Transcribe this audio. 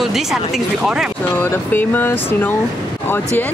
So these are the things we ordered. So the famous, you know, Ojian.